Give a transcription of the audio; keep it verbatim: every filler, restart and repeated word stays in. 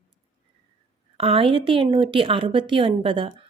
ആയിരത്തി എണ്ണൂറ്റി അറുപത്തി ഒൻപത്.